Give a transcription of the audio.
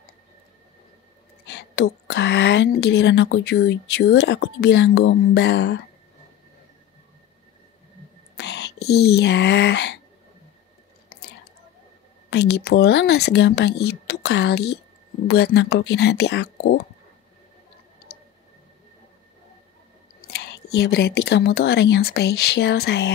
Tuh kan, giliran aku jujur, aku dibilang gombal. Iya. Lagi pula gak segampang itu kali buat naklukin hati aku. Ya berarti kamu tuh orang yang spesial, sayang.